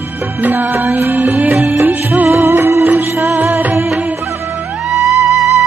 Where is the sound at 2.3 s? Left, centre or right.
Right.